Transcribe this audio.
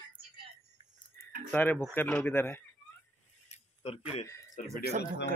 सारे भुक्कर लोग इधर है।